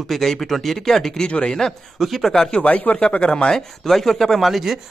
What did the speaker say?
पे गई, फिर 28, क्या डिक्रीज हो रही है ना। उसी प्रकार की वाई की ओर अगर हम आए तो वाई की ओर पर मान लीजिए।